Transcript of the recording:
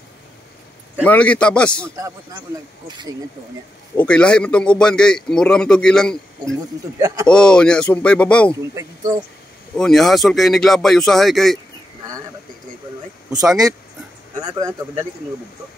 Mga lagi tabas. Oh, tapos na ako nag-coursing ito niya. Okay, lahi man tong uban kay mura man tong ilang Punggot mo to. Oh, nya sumpay babaw. Sumpay dito. Oh, nya hasol kay niglabay usahay kay Na, bati kay ko ano eh. Musangit. Ang ako lang to, dali kay mga bugto.